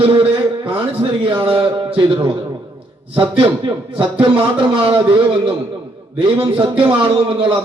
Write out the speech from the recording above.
കാണിച്ചു തരികയാണ് ചെയ്തിട്ടുള്ളത്. സത്യം സത്യം മാത്രമാണ് ദൈവമെന്നും ദൈവം സത്യമാണെന്നും എന്നുള്ള.